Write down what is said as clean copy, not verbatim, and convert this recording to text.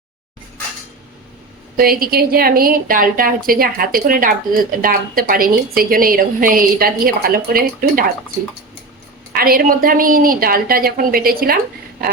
তো এইদিকে যে আমি ডালটা হচ্ছে যে হাতে করে ডাবতে পারিনি, সেই জন্য এরকম এটা দিয়ে ভালো করে একটু ডাবছি। আর এর মধ্যে আমি ডালটা যখন বেটেছিলাম